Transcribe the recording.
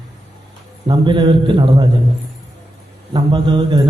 நம்பினவருக்கு Natarajan, நம்பாதவருக்கு.